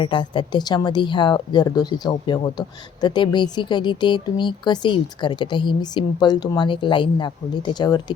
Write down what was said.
असतात, त्याच्यामध्ये ह्या जरदोसीचा उपयोग होतो. तर ते बेसिकली ते तुम्ही कसे यूज करायचे, तर ही मी सिम्पल तुम्हाला एक लाईन दाखवली, त्याच्यावरती.